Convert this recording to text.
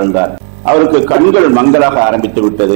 வாழ்ந்தார். அவருக்கு கண்கள் மங்கலாக ஆரம்பித்து விட்டது.